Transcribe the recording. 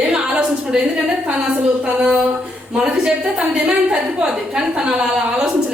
ఏమి ఆలోచించుకుంటారు. ఎందుకంటే తను అసలు తను మనకి చెప్తే తన డిమాండ్ తగ్గిపోద్ది, కానీ తను అలా ఆలోచించలేదు.